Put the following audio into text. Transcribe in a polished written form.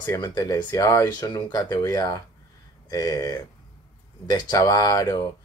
Básicamente le decía, ay, yo nunca te voy a deschavar o